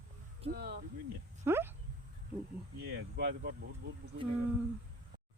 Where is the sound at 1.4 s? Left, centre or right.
Centre.